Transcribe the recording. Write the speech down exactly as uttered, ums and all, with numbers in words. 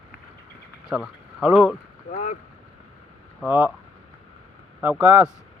चला हळू. हा, सावकाश.